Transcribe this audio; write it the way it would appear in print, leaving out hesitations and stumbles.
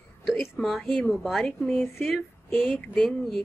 तो इस माह मुबारक में सिर्फ एक दिन ये।